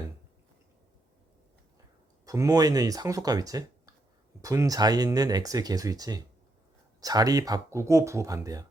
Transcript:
분모에 있는 이 상수값 있지? 분자에 있는 x의 계수 있지? 자리 바꾸고 부호 반대야.